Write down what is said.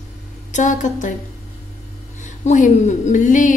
حتى كطيب. المهم ملي.